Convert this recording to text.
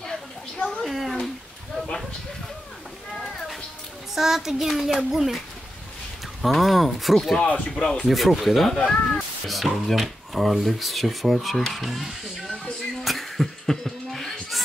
Salată din legume. Ah, fructe. Wow, și bravo. Din fructe, da? Da. Să vedem Alex ce face și...